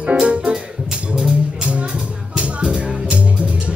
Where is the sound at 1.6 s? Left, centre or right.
Right.